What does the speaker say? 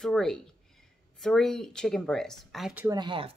Three chicken breasts. I have 2.5.